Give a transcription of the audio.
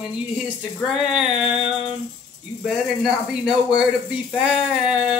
When you hits the ground, you better not be nowhere to be found.